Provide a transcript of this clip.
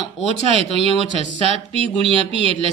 ઓછા છે તો અહીંયા ઓછા, 7 પી ગુણ્યા પી એટલે.